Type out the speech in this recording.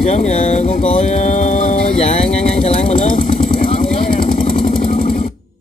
Sớm giờ con coi dạ ngang ngang xà lan mình đó.